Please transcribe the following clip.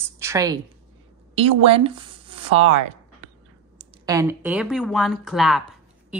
Straight. It went far. And everyone clapped.